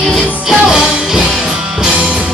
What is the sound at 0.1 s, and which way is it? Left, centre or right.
Music, centre.